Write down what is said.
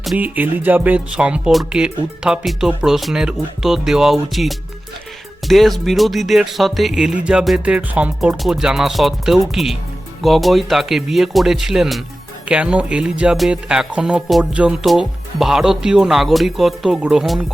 স্ত্রী এলিজাবেথ সম্পর্কে উত্থাপিত প্রশ্নের উত্তর দেওয়া উচিত। দেশ বিরোধীদের সাথে এলিজাবেথের সম্পর্ক জানা সত্ত্বেও কি গগৈ তাকে বিয়ে করেছিলেন? কেন এলিজাবেথ এখনও পর্যন্ত ভারতীয় নাগরিকত্ব গ্রহণ